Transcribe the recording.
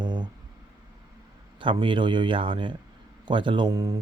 ทำวิดีโอยาวๆเนี่ย กว่าจะลง